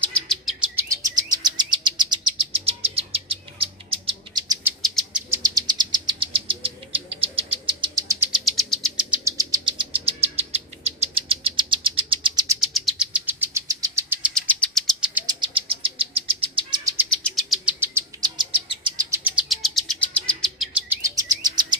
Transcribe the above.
(no speech)